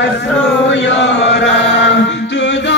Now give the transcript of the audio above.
رو یارم. تو.